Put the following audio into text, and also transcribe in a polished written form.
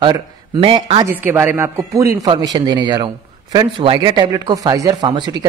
और मैं आज इसके बारे में आपको पूरी इन्फॉर्मेशन देने जा रहा हूँ। Friends, Viagra tablet को फाइजर फार्मास्यूटिकल